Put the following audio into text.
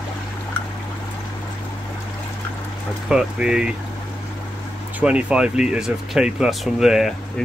I put the 25 litres of K Plus from there